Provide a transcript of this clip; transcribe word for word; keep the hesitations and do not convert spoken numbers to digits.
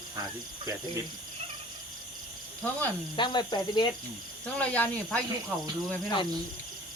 ห้าสิบแปดสิบเอ็ด เทิงอัน ตั้งไปแปดสิบเอ็ด เทิงระยะนี้พายุเข้าดูไหมพี่น้อง อัน